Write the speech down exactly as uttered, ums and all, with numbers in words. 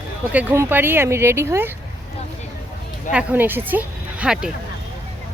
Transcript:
ওকে ঘুম পাড়িয়ে আমি রেডি হয়ে এখন এসেছি হাটে।